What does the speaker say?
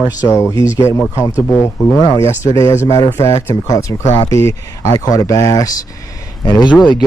So he's getting more comfortable. We went out yesterday, as a matter of fact, and we caught some crappie. I caught a bass, and it was really good.